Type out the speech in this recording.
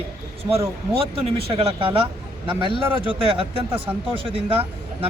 ಸುಮಾರು 30 ನಿಮಿಷಗಳ ಕಾಲ ನಮ್ಮೆಲ್ಲರ ಜೊತೆ ಅತ್ಯಂತ ಸಂತೋಷದಿಂದ.